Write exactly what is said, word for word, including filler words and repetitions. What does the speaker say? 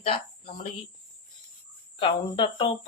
ഇതാ നമ്മുടെ ഈ കൗണ്ടർ ടോപ്പ്.